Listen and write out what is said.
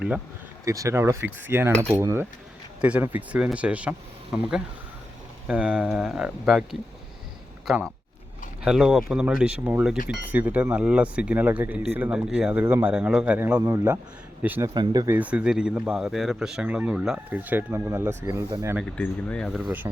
തീർച്ചയായിട്ടും അവിടെ ഫിക്സ് ചെയ്യാനാണ് പോകുന്നത്. തീർച്ചയായിട്ടും ഫിക്സ് ചെയ്തതിന് ശേഷം നമുക്ക് ബാക്കി കാണാം. ഹലോ, അപ്പോൾ നമ്മൾ ഡിഷ് മുകളിലേക്ക് ഫിക്സ് ചെയ്തിട്ട് നല്ല സിഗ്നലൊക്കെ കിട്ടിയില്ല. നമുക്ക് യാതൊരുവിധ മരങ്ങളോ കാര്യങ്ങളോ ഒന്നുമില്ല. ഡിഷിന്റെ ഫ്രണ്ട് ഫേസ് ചെയ്തിരിക്കുന്ന ഭാഗത്ത് വേറെ പ്രശ്നങ്ങളൊന്നുമില്ല. തീർച്ചയായിട്ടും നമുക്ക് നല്ല സിഗ്നൽ തന്നെയാണ് കിട്ടിയിരിക്കുന്നത്. യാതൊരു പ്രശ്നവും.